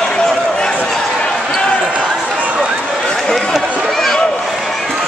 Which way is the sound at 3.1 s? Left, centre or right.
Centre.